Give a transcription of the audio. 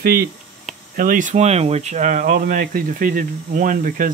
Defeat at least one, which I automatically defeated one because